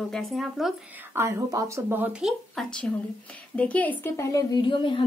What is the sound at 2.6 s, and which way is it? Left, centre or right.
A woman's voice, centre.